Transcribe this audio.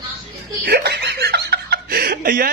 Ayan.